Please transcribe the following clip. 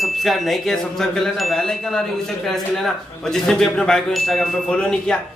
Subscribe नहीं किया subscribe कर लेना, बेल आइकन आ रही है उसे प्रेस कर लेना। और जिसने भी अपने भाई को इंस्टाग्राम पे फॉलो नहीं किया।